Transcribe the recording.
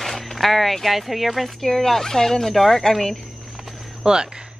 All right, guys, have you ever been scared outside in the dark? I mean, look.